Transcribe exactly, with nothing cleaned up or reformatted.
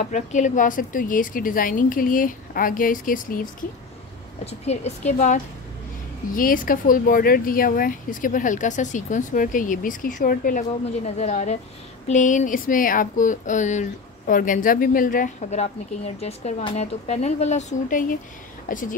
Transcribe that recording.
आप रख के लगवा सकते हो। ये इसकी डिज़ाइनिंग के लिए आ गया इसके स्लीव्स की। अच्छा, फिर इसके बाद ये इसका फुल बॉर्डर दिया हुआ है, इसके ऊपर हल्का सा सीक्वेंस वर्क है, ये भी इसकी शर्ट पे लगा हुआ मुझे नज़र आ रहा है। प्लेन इसमें आपको ऑर्गेन्जा भी मिल रहा है, अगर आपने कहीं एडजस्ट करवाना है तो। पैनल वाला सूट है ये। अच्छा जी।